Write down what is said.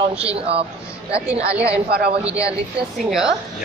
Launching of Datin Alyah and Farah Wahidiah latest single.